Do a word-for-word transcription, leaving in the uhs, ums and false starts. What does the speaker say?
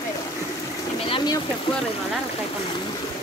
Pero que me da miedo que pueda resbalar o caer con la mano.